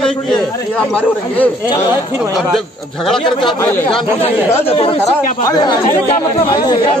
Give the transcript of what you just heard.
नहीं किए। झगड़ा करके आप जान। अरे क्या मतलब है?